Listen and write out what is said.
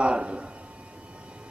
Vardı.